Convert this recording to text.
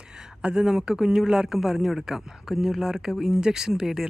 അത് നമുക്ക് കുഞ്ഞു പിള്ളേർക്കും പറഞ്ഞു കൊടുക്കാം. കുഞ്ഞു പിള്ളേർക്ക് ഇഞ്ചക്ഷൻ പേടിയല്ല.